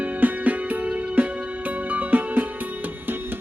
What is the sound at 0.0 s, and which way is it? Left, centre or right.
Music, right.